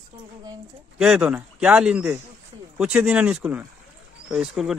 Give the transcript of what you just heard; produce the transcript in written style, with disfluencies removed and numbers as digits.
School को गए थे। गए तो ना, क्या लीन थे? कुछ दिन स्कूल में। तो स्कूल को।